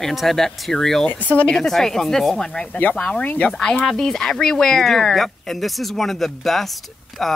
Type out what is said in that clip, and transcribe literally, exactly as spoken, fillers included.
Antibacterial. So let me get this straight. It's this one, right? That's Yep. flowering? Yep. Because I have these everywhere. You do. Yep. And this is one of the best.